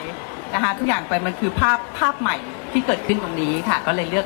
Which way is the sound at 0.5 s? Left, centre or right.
Left.